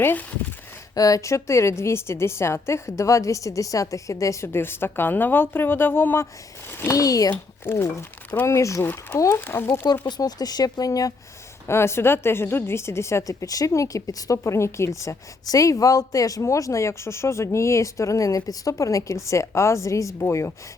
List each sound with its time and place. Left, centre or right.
0.0 s speech: left
0.9 s a woman's voice: left
6.9 s speech: left
7.6 s a woman's voice: left
8.8 s a woman's voice: left
10.1 s speech: left
11.7 s a woman's voice: left